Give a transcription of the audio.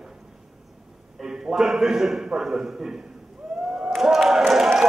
A black division president of Kenya.